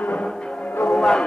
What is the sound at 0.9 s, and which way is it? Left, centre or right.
Music, centre.